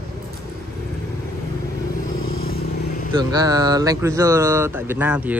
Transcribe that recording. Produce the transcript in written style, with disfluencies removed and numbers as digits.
Thường Land Cruiser tại Việt Nam thì